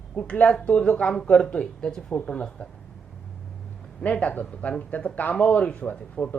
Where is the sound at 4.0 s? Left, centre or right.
Left.